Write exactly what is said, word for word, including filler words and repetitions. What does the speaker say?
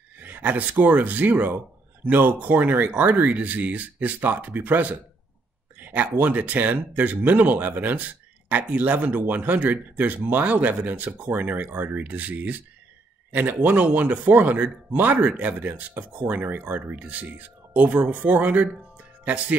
At a score of zero, no coronary artery disease is thought to be present. At one to ten, there's minimal evidence. At eleven to one hundred, there's mild evidence of coronary artery disease. And at one oh one to four hundred, moderate evidence of coronary artery disease. Over four hundred, that's the